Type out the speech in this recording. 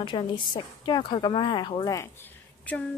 將啲色，因為佢咁樣係好靚。中。